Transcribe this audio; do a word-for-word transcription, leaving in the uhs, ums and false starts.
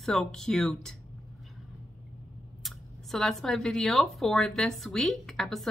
So cute. So that's my video for this week, episode.